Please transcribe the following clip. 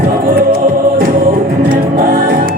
Роду нема.